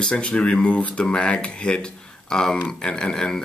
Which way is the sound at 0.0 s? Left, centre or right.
Centre.